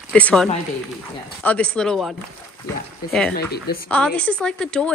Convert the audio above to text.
This one? My baby, yes. Oh, this little one. Yeah, this is my baby. This is like the door.